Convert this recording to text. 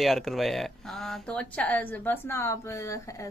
तैयार करवाया है। हाँ, तो अच्छा, बस ना आप।